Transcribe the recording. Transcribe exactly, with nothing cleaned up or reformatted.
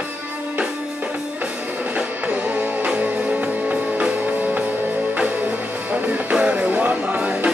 Oh, I need a pretty woman.